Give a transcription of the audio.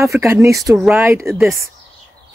Africa needs to ride this.